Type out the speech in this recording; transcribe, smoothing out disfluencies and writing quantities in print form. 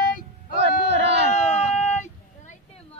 ओ दूर।